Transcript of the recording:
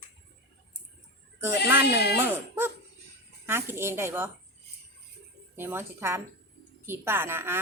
เกิดมาหนึ่งมื้อปึ๊บ หากินเองได้บ่ แม่หมอนสิถาม พี่ป้าน้าอา